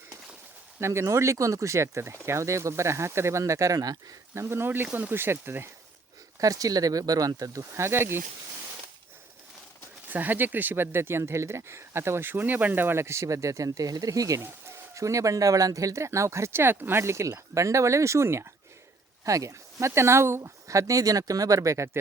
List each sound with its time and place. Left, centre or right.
0.8 s speech: right
4.4 s speech: right
6.4 s speech: right
10.1 s speech: right